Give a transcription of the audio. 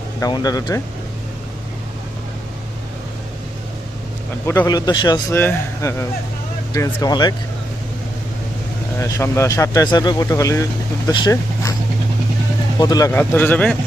ডাউনডা রুটে। পটুয়াখালীর উদ্দেশ্যে আছে প্রিন্স কামাল 1, সন্ধ্যা 7টায় ছাড়বে পটুয়াখালীর উদ্দেশ্যে, ফতুল্লা ঘাট ধরে যাবে।